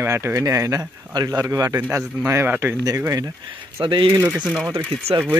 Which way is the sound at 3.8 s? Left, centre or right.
Right.